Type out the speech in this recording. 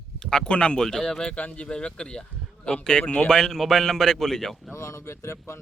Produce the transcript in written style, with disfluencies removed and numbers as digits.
આખું નામ બોલજો. દયાભાઈ કાનજીભાઈ વેકરિયા. ઓકે, એક મોબાઈલ નંબર એક બોલી જાઓ. 99253.